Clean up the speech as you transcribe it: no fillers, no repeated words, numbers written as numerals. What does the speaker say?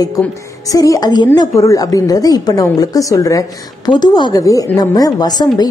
கிடைக்கும். சரி, அது என்ன பொருள் அப்படின்றத இப்ப நான் உங்களுக்கு சொல்றேன். பொதுவாகவே நம்ம வசம்பை